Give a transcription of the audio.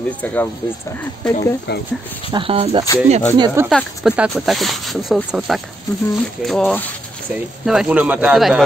Mister, come, mister. Come, come. Ага, да. Нет, нет, вот так, вот так, вот так вот, чтобы солнце вот так. Угу. О. Say, Давай. Hakuna matata. Давай.